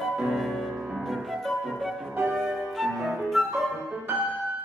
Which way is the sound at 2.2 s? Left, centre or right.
Centre.